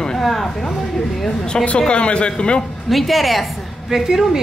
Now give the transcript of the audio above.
Mãe? Ah, pelo amor de Deus, meu. Só que o seu carro é mais velho que o meu? Não interessa. Prefiro o meu.